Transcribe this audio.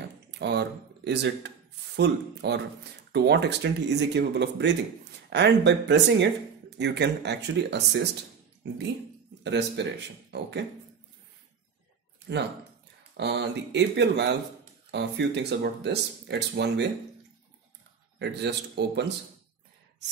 Or is it full, or to what extent is he capable of breathing? And by pressing it, you can actually assist the respiration. Okay. Now, the APL valve, a few things about this. It's one way. It just opens.